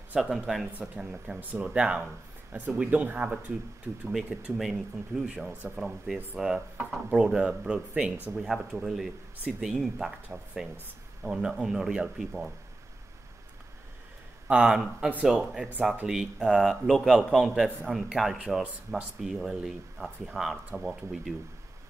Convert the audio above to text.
Certain trends can slow down. And so we don't have to make too many conclusions from these broad things. We have to really see the impact of things on real people. And so exactly, local contexts and cultures must be really at the heart of what we do.